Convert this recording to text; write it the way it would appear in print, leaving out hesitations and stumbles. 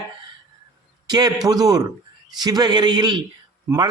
K. Pudur சிவகிரியில்.